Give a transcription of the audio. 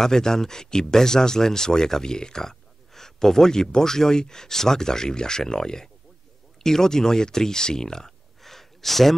Pravedan i bezazlen svojega vijeka. Po volji Božjoj svagda življaše Noje. I rodi Noje tri sina. Sem.